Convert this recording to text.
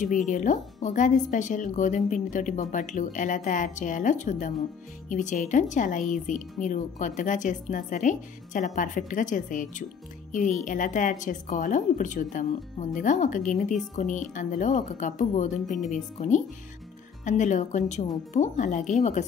ఈ వీడియోలో ఉగాది స్పెషల్ గోధుమ పిండితోటి బొబ్బట్లు ఎలా తయారు చేయాలో చూద్దాము. ఇవి చేయటం చాలా ఈజీ. మీరు కొత్తగా చేస్తున్నా సరే చాలా పర్ఫెక్ట్గా చేసేయచ్చు. ఇవి ఎలా తయారు చేసుకోవాలో ఇప్పుడు చూద్దాము. ముందుగా ఒక గిన్నె తీసుకుని అందులో ఒక కప్పు గోధుమ పిండి వేసుకొని అందులో కొంచెం ఉప్పు, అలాగే ఒక